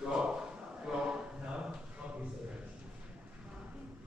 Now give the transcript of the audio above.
Clock, clock. No, clock is the.